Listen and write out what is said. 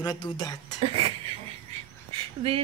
Do not do that.